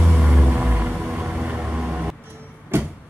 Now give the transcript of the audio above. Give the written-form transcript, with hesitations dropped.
(no speech)